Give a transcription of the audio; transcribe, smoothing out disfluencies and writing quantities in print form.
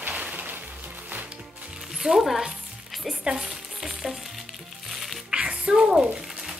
Sowas. Was ist das? Was ist das? Ach so.